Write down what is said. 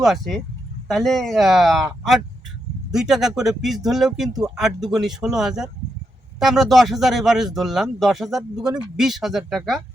আসে, তাহলে 2 টাকা করে পিস ধরলেও কিন্তু 8 দুগুণি 16,000। তা আমরা 10,000 এভারেজ ধরলাম, 10,000 দুগুণি 20,000 টাকা।